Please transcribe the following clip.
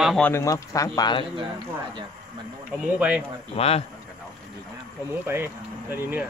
มาห่อหนึ่งมาสร้างป่าแล้ว เอาหมูไป มา เอาหมูไป ตอนนี้เนื้อ